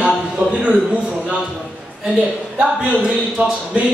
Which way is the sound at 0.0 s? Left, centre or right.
Centre.